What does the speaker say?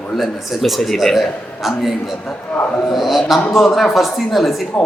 ಒಳ್ಳೆ message Message ಇದೆ. ಹಂಗೆ ಹಿಂಗೆ ಅಂತ. ನಮ್ಮದು ಅಂದರೆ ಫಸ್ಟ್ ಸೀನಲ್ಲಿ ಸಿನಿಮಾ.